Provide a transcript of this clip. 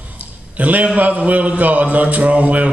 To live by the will of God, not your own will.